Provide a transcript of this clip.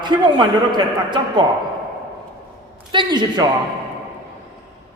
피복만 이렇게 딱 잡고 당기십시오.